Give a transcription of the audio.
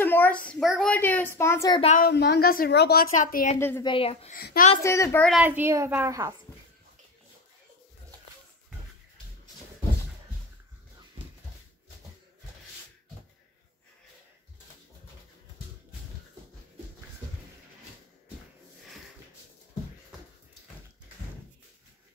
We're going to sponsor about Among Us and Roblox at the end of the video. Now let's do the bird eye view of our house.